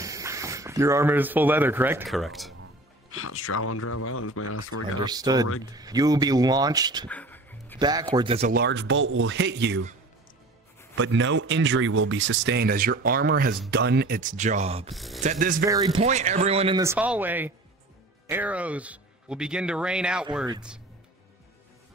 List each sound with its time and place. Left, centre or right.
0.0 s speech: centre
3.1 s speech: left
5.0 s speech: centre
7.1 s music: centre
7.8 s speech: centre
8.5 s speech: right
11.0 s speech: right
14.9 s speech: centre
15.1 s speech: right
15.7 s speech: centre
16.8 s speech: centre